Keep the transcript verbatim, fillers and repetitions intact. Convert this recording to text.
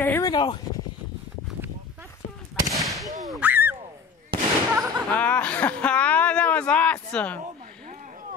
Here we go. Ah, that was awesome.